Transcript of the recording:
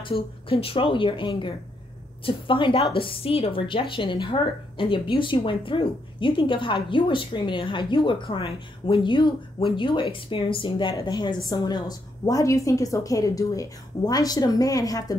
To control your anger, to find out the seed of rejection and hurt and the abuse you went through. You think of how you were screaming and how you were crying when you were experiencing that at the hands of someone else. Why do you think it's okay to do it? Why should a man have to